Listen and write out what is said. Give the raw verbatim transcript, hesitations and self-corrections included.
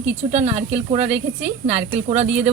কিছুটা নারকেল কোড়া রেখেছি, নারকেল কোড়া দিয়ে দেবো।